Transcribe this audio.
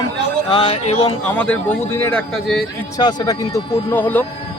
এবং আমাদের বহুদিনের একটা যে ইচ্ছা সেটা কিন্তু পূর্ণ হলো।